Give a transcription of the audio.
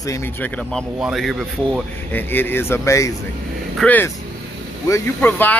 Seen me drinking a Mamajuana here before, and it is amazing. Chris, will you provide?